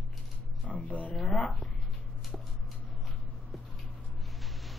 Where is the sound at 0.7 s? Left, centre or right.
Left.